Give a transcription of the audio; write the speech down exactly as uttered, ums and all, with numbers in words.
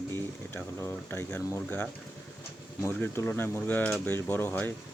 এটা হলো টাইগার মুরগা। মুরগির তুলনায় মুরগা বেশ বড় হয়।